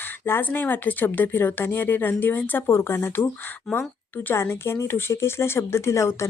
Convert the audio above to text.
लाज नाही वाटत शब्द फिरवताना? अरे रणदिव्यांचा पोरगा ना तू, मग तू जानकी आणि ऋषिकेशला शब्द दिला होता.